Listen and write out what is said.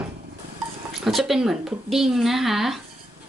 เขาจะเป็นเหมือนพุดดิ้งนะคะ